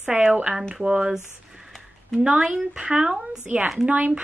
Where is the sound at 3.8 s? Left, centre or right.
Right.